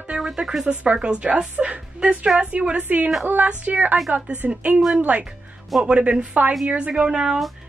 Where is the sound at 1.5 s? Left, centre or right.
Right.